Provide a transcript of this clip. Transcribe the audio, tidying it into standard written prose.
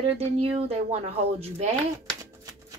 Than you. They want to hold you back.